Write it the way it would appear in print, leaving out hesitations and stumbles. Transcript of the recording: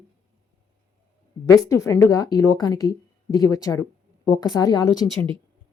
Best ఫ్రెండుగా ఈ లోకానికి దిగివచ్చాడు. ఒక్కసారి ఆలోచించండి.